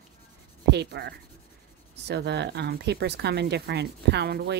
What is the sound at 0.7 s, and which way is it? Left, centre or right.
Speech, right.